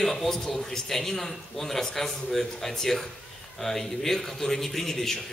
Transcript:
Апостолам, христианинам, он рассказывает о тех евреях, которые не приняли еще